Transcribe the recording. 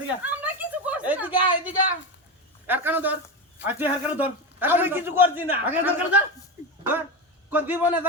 আমরা কিছু করছি না। এদিকে আয়, এদিকে আয়। এর কানো ধর। আর তুই হার কেন ধর। আমি কিছু করছি না। আগে ধর, কেন ধর। ধর। কোন জীবনে।